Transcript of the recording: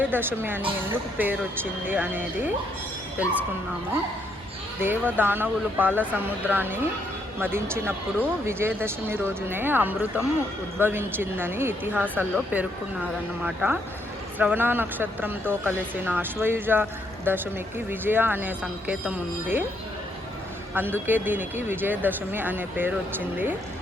విజయదశమి అని ఎందుకు పేరు వచ్చింది అనేది తెలుసుకుందాము. దేవదానవులు పాల సముద్రాన్ని మదించినప్పుడు విజయదశమి రోజునే అమృతం ఉద్భవించిందని ఇతిహాసాల్లో పేర్కొన్నారన్నమాట. శ్రవణ నక్షత్రంతో కలిసిన అశ్వయుజ దశమికి విజయ అనే సంకేతం ఉంది. అందుకే దీనికి విజయదశమి అనే పేరు వచ్చింది.